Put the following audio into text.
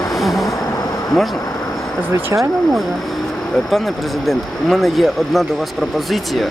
Можна? Звичайно, можна. Пане президент, у мене є одна до вас пропозиція.